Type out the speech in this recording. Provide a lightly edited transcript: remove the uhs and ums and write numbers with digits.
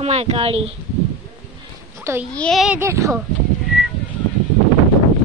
हमारी गाड़ी। तो ये देखो।